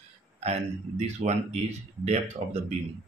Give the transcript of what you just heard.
and this one is depth of the beam.